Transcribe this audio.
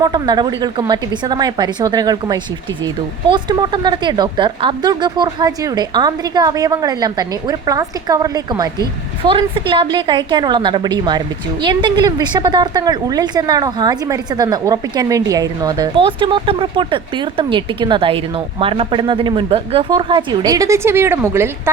നടപടികൾക്കും മറ്റ് വിശദമായ പരിശോധനകൾക്കുമായി ഷിഫ്റ്റ് ചെയ്തു. പോസ്റ്റ്മോർട്ടം നടത്തിയ ഡോക്ടർ അബ്ദുൾ ഗഫൂർ ഹാജിയുടെ ആന്തരിക അവയവങ്ങളെല്ലാം തന്നെ ഒരു പ്ലാസ്റ്റിക് കവറിലേക്ക് മാറ്റി ഫോറൻസിക് ലാബിലേക്ക് അയക്കാനുള്ള നടപടിയും ആരംഭിച്ചു. എന്തെങ്കിലും വിഷപദാർത്ഥങ്ങൾ ഉള്ളിൽ ചെന്നാണോ ഹാജി മരിച്ചതെന്ന് ഉറപ്പിക്കാൻ വേണ്ടിയായിരുന്നു അത്. പോസ്റ്റ്മോർട്ടം റിപ്പോർട്ട് തീർത്തും ഞെട്ടിക്കുന്നതായിരുന്നു. മരണപ്പെടുന്നതിന് മുൻപ് ഗഫൂർ ഹാജിയുടെ ഇടത് ചെവിയുടെ മുകളിൽ